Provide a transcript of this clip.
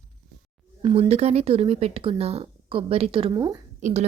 ముందుగానే తురిమి పెట్టుకున్న కొబ్బరి తురుము ఇందులో.